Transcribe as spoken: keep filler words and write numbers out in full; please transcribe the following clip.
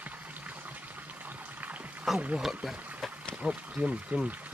Allah Akbar. Hop, diem, diem.